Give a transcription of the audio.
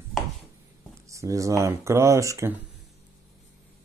Срезаем краешки.